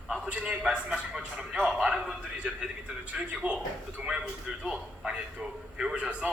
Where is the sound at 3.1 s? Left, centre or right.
Right.